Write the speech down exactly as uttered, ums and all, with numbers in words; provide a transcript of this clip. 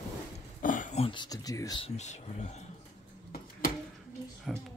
It wants to do some sort of